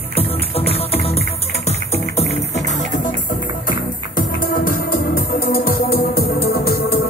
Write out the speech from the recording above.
(no speech)